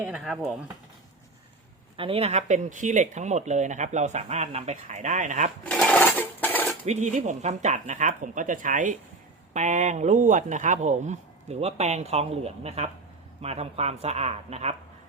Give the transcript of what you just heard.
นะครับผม อันนี้นะครับเป็นขี้เหล็กทั้งหมดเลยนะครับ เราสามารถนำไปขายได้นะครับ วิธีที่ผมกำจัดนะครับ ผมก็จะใช้แปรงลวดนะครับ ผมหรือว่าแปรงทองเหลืองนะครับ มาทำความสะอาดนะครับ